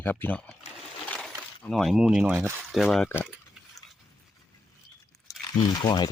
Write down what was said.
ครับพี่น้อง หน่อยหมู่หน่อยๆครับ แต่ว่าก็ มีพ่อให้